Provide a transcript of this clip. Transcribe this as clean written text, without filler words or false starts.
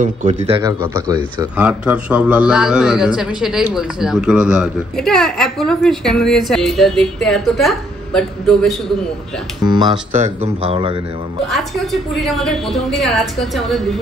কোটি টাকার কথা কয়েছো, হাড় ঠাড় সব লাল লাল হয়ে গেছে, আমি সেটাই বলছিলাম। চলে দেওয়া আছে। এটা অ্যাপোলো ফিশ কেন দিয়েছে? এটা দেখতে এতটা, বাট ডোবে শুধু মুখটা। মাছটা একদম ভালো লাগেনি আমার। তো আজকে হচ্ছে পুরীর আমাদের প্রথম দিন, আর আজকে হচ্ছে আমাদের দুপুর।